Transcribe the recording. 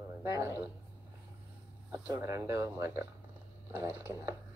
വേണം തോന്നുന്നു. അത്രേ. രണ്ടേ മാറ്റാം. അതായിരിക്കും.